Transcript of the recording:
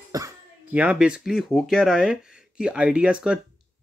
यहाँ बेसिकली हो क्या रहा है कि आइडियाज़ का।